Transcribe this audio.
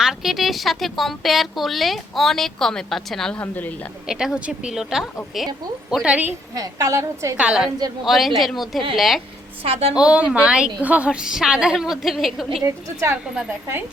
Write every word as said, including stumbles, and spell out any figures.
মার্কেটের সাথে কম্পেয়ার করলে অনেক কমে পাচ্ছেন আলহামদুলিল্লাহ। এটা হচ্ছে পিলোটা, ওকে। আপু, ওটারই হ্যাঁ, কালার হচ্ছে কালার অরেঞ্জের মধ্যে অরেঞ্জের মধ্যে ব্ল্যাক, সাদার ও মাই গড, সাদার মধ্যে বেগুনি। এটা একটু চারকোনা দেখাই।